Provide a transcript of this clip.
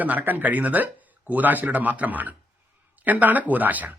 നടക്കാൻ കഴിയുന്നത് കൂദാശയിലൂടെ മാത്രമാണ്. എന്താണ് കൂദാശ?